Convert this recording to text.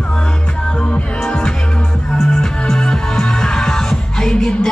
How you get